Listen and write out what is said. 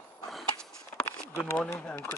Good morning, I'm